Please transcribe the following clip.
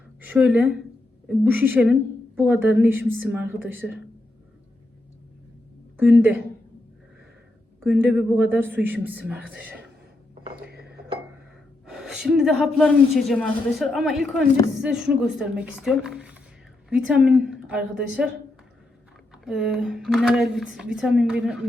Şöyle bu şişenin bu kadarını içmişsin arkadaşlar. Günde. Günde bir bu kadar su içmişsin arkadaşlar. Şimdi de haplarımı içeceğim arkadaşlar. Ama ilk önce size şunu göstermek istiyorum. Vitamin arkadaşlar. Mineral vitamin.